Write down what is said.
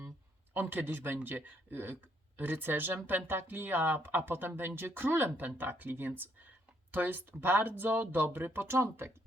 On kiedyś będzie rycerzem pentakli, a potem będzie królem pentakli, więc to jest bardzo dobry początek.